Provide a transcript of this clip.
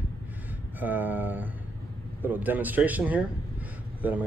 Little demonstration here that I'm